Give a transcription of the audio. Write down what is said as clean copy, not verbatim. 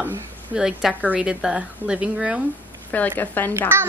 We like decorated the living room for like a fun